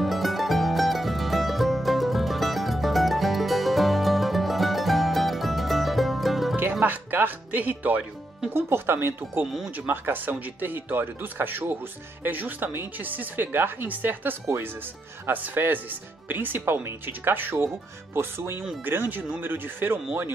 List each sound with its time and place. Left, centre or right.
0.0 s music: centre
6.7 s speech: right
8.5 s speech: right